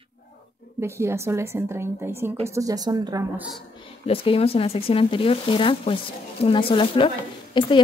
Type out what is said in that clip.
De girasoles en 35. Estos ya son ramos. Los que vimos en la sección anterior era pues una sola flor. Este ya